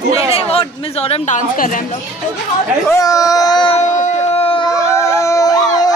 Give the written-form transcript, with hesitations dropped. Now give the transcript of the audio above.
नहीं, वो मिजोरम डांस कर रहे हैं हम लोग।